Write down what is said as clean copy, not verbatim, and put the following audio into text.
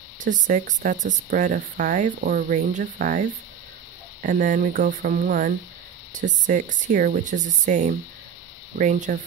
to 6, that's a spread of 5 or a range of 5. And then we go from 1 to 6 here, which is the same range of